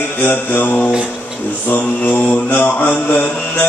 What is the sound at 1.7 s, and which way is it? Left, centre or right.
Mantra, left.